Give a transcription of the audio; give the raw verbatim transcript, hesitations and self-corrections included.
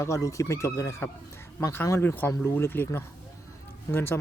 แล้วก็ดูคลิปไม่จบด้วยนะครับ บางครั้งมันเป็นความรู้เล็กๆเนาะ เงินส